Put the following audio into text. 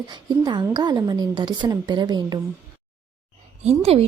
இந்த அங்காளம்மனின் தரிசனம் பெற வேண்டும். இந்த.